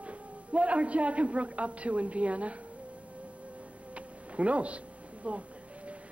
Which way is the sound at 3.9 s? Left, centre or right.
Right.